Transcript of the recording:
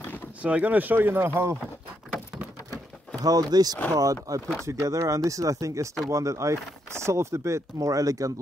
So I'm gonna show you now how this part I put together, and this is, I think, is the one that I solved a bit more elegantly.